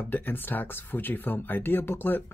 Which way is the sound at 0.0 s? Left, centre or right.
Left.